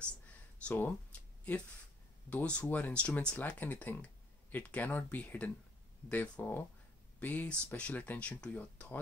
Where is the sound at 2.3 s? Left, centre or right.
Centre.